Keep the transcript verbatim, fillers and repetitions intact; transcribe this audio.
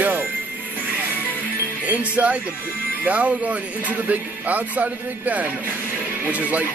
Go. Inside the, now we're going into the big, outside of the Big Ben, which is like